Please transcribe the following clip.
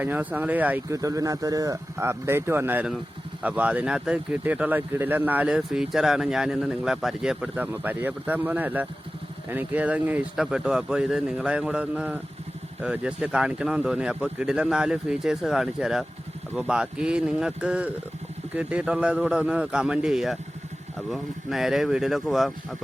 കഴിഞ്ഞ ദിവസങ്ങളിൽ iQOO 12-നകത്തൊരു update വന്നായിരുന്നു. അപ്പോൾ അതിനകത്ത് കിട്ടിയിട്ടുള്ള കിടിലൻ 4 ഫീച്ചറാണ് ഞാനിന്ന് നിങ്ങളെ പരിചയപ്പെടുത്താൻ പോകുന്നതല്ല, എനിക്ക് ഇതങ്ങ് ഇഷ്ടപ്പെട്ടു. അപ്പോൾ ഇത് നിങ്ങളെയും കൂടെ ഒന്ന് ജസ്റ്റ് കാണിക്കണമെന്ന് തോന്നി. അപ്പോൾ കിടിലൻ 4 ഫീച്ചേഴ്സ് കാണിച്ചു തരാം. അപ്പോൾ ബാക്കി നിങ്ങൾക്ക് കിട്ടിയിട്ടുള്ളതുകൂടെ ഒന്ന് കമൻറ്റ് ചെയ്യുക. അപ്പം നേരെ വീഡിയോയിലേക്ക് പോകാം. അപ്പോൾ.